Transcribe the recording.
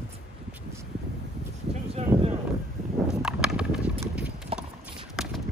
2-7-0.